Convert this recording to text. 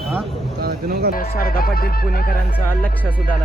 शारदा पाटील पुणेकरांचा लक्ष सुद्धा.